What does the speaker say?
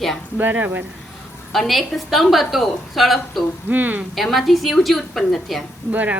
થયા. અને એક સ્તંભ હતો સળગતો, એમાંથી શિવજી ઉત્પન્ન થયા. બરાબર.